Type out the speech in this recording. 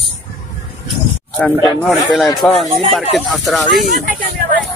Sun conure available, ini parkit Australia.